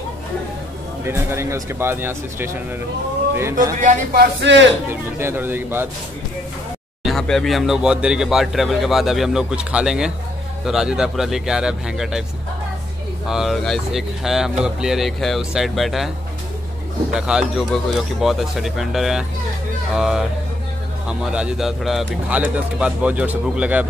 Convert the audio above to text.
Dinner करेंगे, उसके बाद यहाँ से स्टेशन ट्रेन है, बिरयानी पार्सल। फिर मिलते हैं थोड़ी देर के बाद। यहाँ पे अभी हम लोग बहुत देर के बाद ट्रैवल के बाद अभी हम लोग कुछ खा लेंगे। तो राजू दा पूरा लेके आ रहा है भयंकर टाइप से। और गाइस एक है हम लोग का प्लेयर, एक है उस साइड बैठा है रखाल, जो कि बहुत अच्छा डिफेंडर है। और हम और राजू दा थोड़ा अभी खा लेते हैं, उसके बाद बहुत ज़ोर से भूख लगा है।